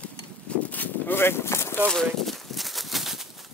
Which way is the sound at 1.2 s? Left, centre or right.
Left.